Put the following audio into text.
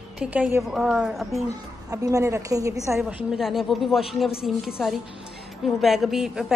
ठीक है, ये अभी मैंने रखे हैं, ये भी सारे वॉशिंग में जाने हैं, वो भी वॉशिंग है वसीम की सारी, वो बैग अभी।